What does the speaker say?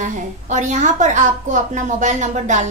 है और यहाँ पर आपको अपना मोबाइल नंबर डालना।